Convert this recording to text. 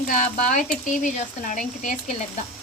ఇంకా బావ అయితే టీవీ చూస్తున్నాడు, ఇంక తీసుకెళ్ళేద్దాం.